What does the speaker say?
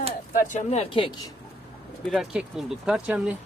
Perçemli erkek. Bir erkek bulduk perçemli.